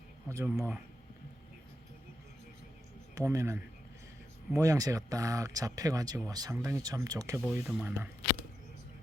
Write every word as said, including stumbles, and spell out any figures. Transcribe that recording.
아주 뭐 보면은 모양새가 딱 잡혀 가지고 상당히 좀 좋게 보이더만은.